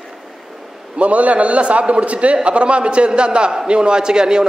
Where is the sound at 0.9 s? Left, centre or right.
Right.